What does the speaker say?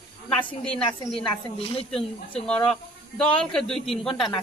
Nasingdi, nasingdi, nasingdi hinwi chwng oro dol khe 2-3 ghonta.